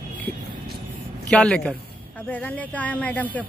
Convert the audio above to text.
क्या लेकर? आवेदन लेकर आए मैडम के।